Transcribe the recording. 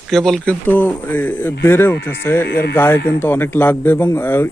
কেবল কিন্তু বেড়ে উঠেছে, এর গায়ে কিন্তু অনেক লাগবে এবং।